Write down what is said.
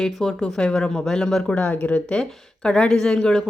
8425 ಅವರ mobile number ಕೂಡ ಆಗಿರುತ್ತೆ. ಕಡ ಡಿಸೈನ್ಗಳು.